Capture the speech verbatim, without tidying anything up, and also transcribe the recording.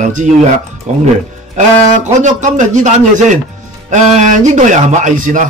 投資邀約。講完，誒講咗今日呢單嘢先。誒、英國人係咪偽善啊？